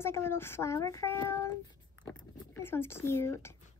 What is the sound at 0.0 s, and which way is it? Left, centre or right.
A woman's voice, centre.